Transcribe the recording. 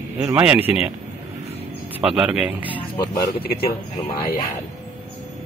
Ini lumayan di sini ya. Spot baru, gengs. Spot baru kecil-kecil, lumayan.